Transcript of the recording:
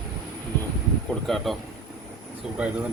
ഒന്ന് കൊടുക്കാം കേട്ടോ. സൂപ്പറായിട്ട്.